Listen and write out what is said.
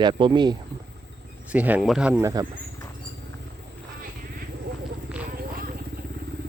ดดบ่มี สิแห้งบ่ทันนะครับ